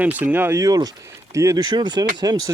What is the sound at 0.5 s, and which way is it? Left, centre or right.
Speech, right.